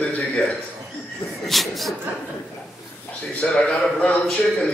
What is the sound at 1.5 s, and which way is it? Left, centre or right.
Speech, centre.